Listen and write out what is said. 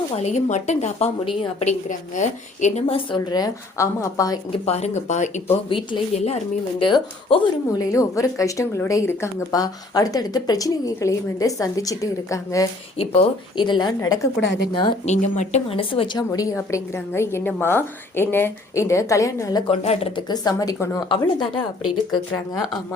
அம்மாவாலையும் மட்டும் தாப்பா முடியும் அப்படிங்கிறாங்க. என்னம்மா சொல்கிற? ஆமாப்பா, இங்கே பாருங்கப்பா, இப்போ வீட்டில் எல்லாருமே வந்து ஒவ்வொரு மூலையிலும் ஒவ்வொரு கஷ்டங்களோட இருக்காங்கப்பா. அடுத்தடுத்து பிரச்சனைகளையும் வந்து சந்திச்சுட்டு இருக்காங்க. இப்போ இதெல்லாம் நடக்கக்கூடாதுன்னா நீங்கள் மட்டும் மனசு வச்சா முடியும் அப்படிங்கிறாங்க. என்னம்மா என்ன இந்த கல்யாண நாளை கொண்டாடுறதுக்கு சம்மதிக்கணும் அவ்வளோதானே அப்படின்னு கேட்குறாங்க. ஆமாம்.